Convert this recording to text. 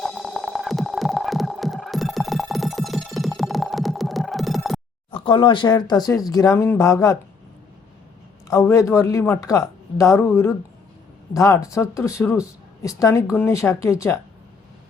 अकोला शहर तसेच ग्रामीण भागात अवैध वरली मटका दारू विरुद्ध धाड सत्र सुरू. स्थानिक गुन्हे शाखेच्या.